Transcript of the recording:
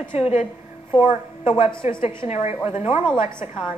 Substituted for the Webster's Dictionary or the normal lexicon.